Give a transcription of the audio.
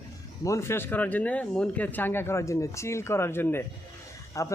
মন ফ্রেশ করার জন্যে, মনকে চাঙ্গা করার জন্যে, চিল করার জন্যে।